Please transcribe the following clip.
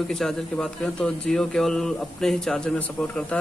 के चार्जर की बात करें तो जियो केवल अपने ही चार्जर में सपोर्ट करता है।